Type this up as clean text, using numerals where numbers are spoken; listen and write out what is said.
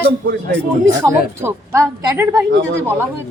কর্মী সমর্থক বা ক্যাডার বাহিনী যাদের বলা হয়ে।